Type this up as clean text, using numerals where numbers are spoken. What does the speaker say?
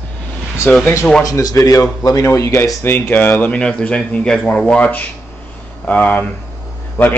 So thanks for watching this video. Let me know what you guys think. Let me know if there's anything you guys want to watch. Like I